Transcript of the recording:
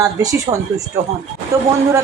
বেশি সন্তুষ্ট হন। তো বন্ধুরা।